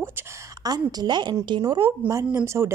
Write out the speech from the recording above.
አንድ ላይ እንዲኖሩ ማንም ሰው።